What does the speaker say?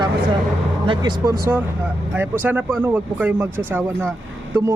Salamat sa nag-sponsor. Ayan po, sana po ano, wag po kayong magsasawa na tumulong.